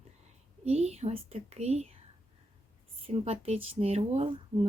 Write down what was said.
І ось такий симпатичний рол.